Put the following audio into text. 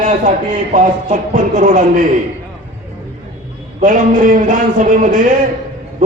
साठी 56 करोड आणले. कळमनुरी विधानसभेमध्ये.